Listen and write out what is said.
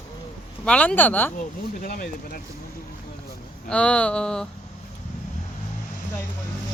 வளர்ந்ததா? ஓ, 3 கிழமை இது இப்போ நட்டு 3 3.5 கிழமை. ஓ ஓ. இந்த இது.